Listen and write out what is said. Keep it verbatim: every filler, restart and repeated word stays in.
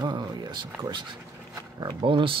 Oh, yes, of course. Our bonus.